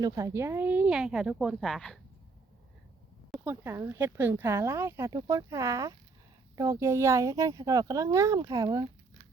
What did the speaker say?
ดูค่ะใหญ่ใหญ่ค่ะ ทุกคนค่ะ ทุกคนค่ะเห็ดผึ่งขาลายค่ะ ทุกคนค่ะ ดอกใหญ่ๆกันค่ะดอกกำลังงามค่ะเบิ่ง